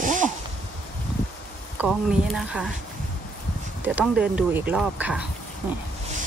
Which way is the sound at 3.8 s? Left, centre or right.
Centre.